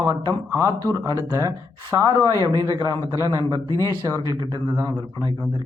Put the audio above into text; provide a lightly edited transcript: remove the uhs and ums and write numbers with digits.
மாவட்டம் ஆத்தூர் அடுத்த சார்வாய் அப்படின்ற கிராமத்தில் நண்பர் தினேஷ் அவர்கள்கிட்ட இருந்து தான் விற்பனைக்கு வந்திருக்கு.